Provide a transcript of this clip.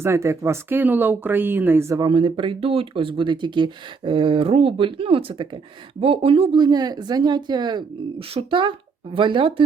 Знаєте, як вас кинула Україна, і за вами не прийдуть, ось буде тільки рубль, ну, це таке. Бо улюблене заняття шута — валяти.